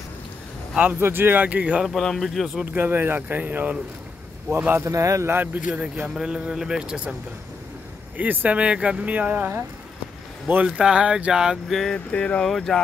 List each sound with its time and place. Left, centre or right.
0.7 s speech: right
1.9 s speech: centre
2.6 s speech: right
4.7 s a man's voice: right
5.3 s speech: right
6.0 s speech: centre
8.2 s speech: right
10.5 s speech: centre
11.9 s speech: centre
12.4 s speech: centre